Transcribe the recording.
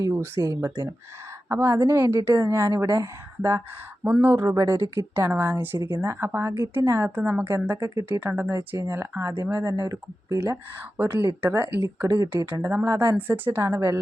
Use ചെയ്യുമ്പോഴത്തേനും. അപ്പോൾ അതിന് വേണ്ടിയിട്ട് ഞാനിവിടെ 300 രൂപയുടെ ഒരു കിറ്റാണ് വാങ്ങിച്ചിരിക്കുന്നത്. അപ്പോൾ ആ കിറ്റിനകത്ത് നമുക്ക് എന്തൊക്കെ കിട്ടിയിട്ടുണ്ടെന്ന് വെച്ച് കഴിഞ്ഞാൽ ആദ്യമേ തന്നെ ഒരു കുപ്പിയിൽ 1 ലിറ്റർ ലിക്വിഡ് കിട്ടിയിട്ടുണ്ട്. നമ്മളതനുസരിച്ചിട്ടാണ് വെള്ളം.